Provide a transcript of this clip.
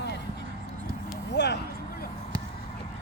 뭐야?